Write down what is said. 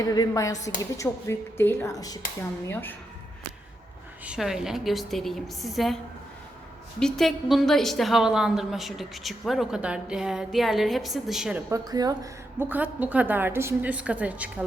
Ebeveyn banyosu gibi çok büyük değil. Aa, ışık yanmıyor. Şöyle göstereyim size. Bir tek bunda işte havalandırma şurada küçük var. O kadar. Diğerleri hepsi dışarı bakıyor. Bu kat bu kadardı. Şimdi üst kata çıkalım.